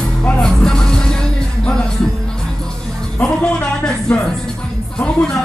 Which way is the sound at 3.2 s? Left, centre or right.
Centre.